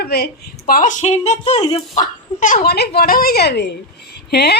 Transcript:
বাবা সেন্টার তো অনেক বড় হয়ে যাবে। হ্যাঁ।